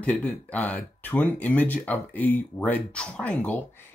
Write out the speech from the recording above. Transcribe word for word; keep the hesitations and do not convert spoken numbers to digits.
Uh, to an image of a red triangle.